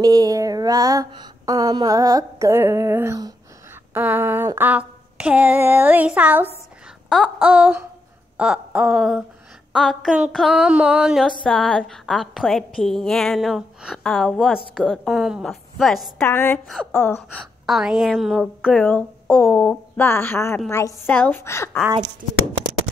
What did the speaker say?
Mirror, I'm a girl. I'm at Kelly's house. Uh-oh, uh-oh. I can come on your side. I play piano. I was good on my first time. Oh, I am a girl all by myself. I do.